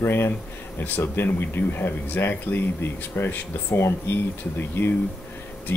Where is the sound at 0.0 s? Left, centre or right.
Left.